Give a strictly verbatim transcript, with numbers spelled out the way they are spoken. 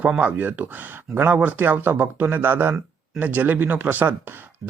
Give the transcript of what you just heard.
આવ્યું હતું. ઘણા વર્ષથી આવતા ભક્તોને દાદાને જલેબીનો પ્રસાદ.